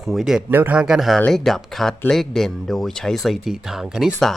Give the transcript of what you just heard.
หวยเด็ดแนวทางการหาเลขดับคัดเลขเด่นโดยใช้สถิติทางคณิตศาสตร์